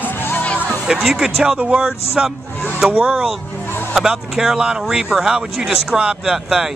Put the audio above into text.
If you could tell the world about the Carolina Reaper, how would you describe that thing?